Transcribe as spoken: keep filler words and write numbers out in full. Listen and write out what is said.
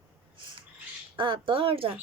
Aa, bu arada.